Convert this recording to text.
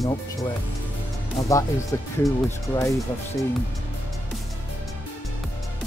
Up to it. Now that is the coolest grave I've seen.